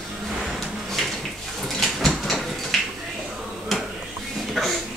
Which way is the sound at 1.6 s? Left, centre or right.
Centre.